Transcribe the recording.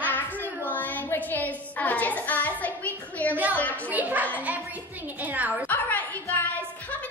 Actually won. Which is us. Which is us. Like, we clearly actually we have everything in ours. All right, you guys, comment.